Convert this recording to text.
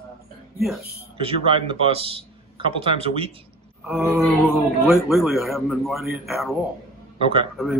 Yes. Because you're riding the bus a couple times a week? Lately, I haven't been riding it at all. Okay. I mean,